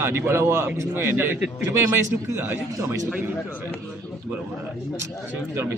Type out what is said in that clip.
Dia buat lawak apa semua kan. Dia cuma main snooker lah. Kita main snooker. Buat lawak. So kita orang main.